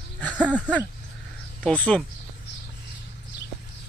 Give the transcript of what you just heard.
Tosun.